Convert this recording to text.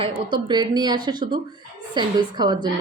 ও তো ব্রেড নিয়ে আসে শুধু স্যান্ডউইচ খাওয়ার জন্য।